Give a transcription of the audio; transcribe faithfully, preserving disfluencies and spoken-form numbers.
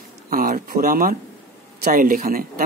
আর four আমার child এখানে।